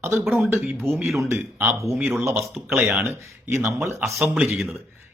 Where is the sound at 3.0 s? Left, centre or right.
Right.